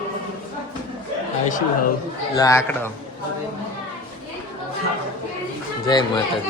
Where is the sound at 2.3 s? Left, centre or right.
Centre.